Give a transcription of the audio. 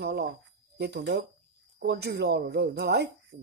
Los ces thaum ntawd kua ntswg los zom zaws ntag lauj.